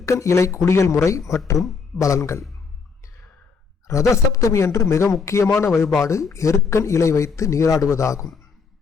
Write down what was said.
எருக்கன் இலை குளியல் முறை மற்றும் பலன்கள். ரதசப்தமி அன்று மிக முக்கியமான வழிபாடு எருக்கன் இலை வைத்து நீராடுவதாகும்.